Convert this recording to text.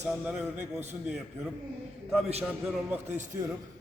İnsanlara örnek olsun diye yapıyorum. Tabii şampiyon olmak da istiyorum.